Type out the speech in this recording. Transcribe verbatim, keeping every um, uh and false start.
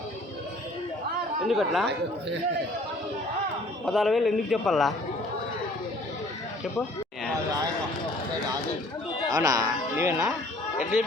ఎందుకట్లా పదహారు వేలు ఎందుకు చెప్పాలా చెప్పు? అవునా, నీవేనా? ఎట్లా?